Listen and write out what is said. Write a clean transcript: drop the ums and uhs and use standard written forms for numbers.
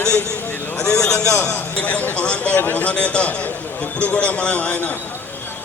అదేవిధంగా మహానుభావుడు, మహానేత, ఎప్పుడు కూడా మనం ఆయన.